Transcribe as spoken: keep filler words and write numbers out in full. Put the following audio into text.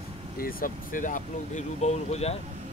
ये सब से आप लोग भी रूबरू हो जाए।